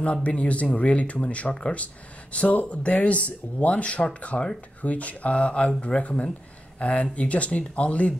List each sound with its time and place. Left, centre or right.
0.0 s speech: left